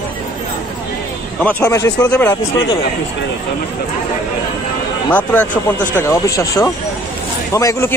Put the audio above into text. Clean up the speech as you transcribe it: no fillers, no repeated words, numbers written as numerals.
আমার 6 মাস ইউজ করা যাবে, রাফ ইউজ করা যাবে? মাত্র 150 টাকা, অবিশ্বাস্য। মামা এগুলো কি?